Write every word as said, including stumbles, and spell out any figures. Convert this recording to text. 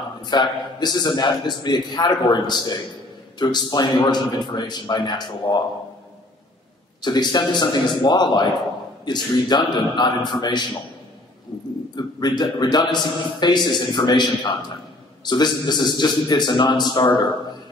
In fact, this is a nat- this would be a category mistake to explain the origin of information by natural law. To the extent that something is law-like, it's redundant, not informational. Redundancy effaces information content. So this, this is just, it's a non-starter.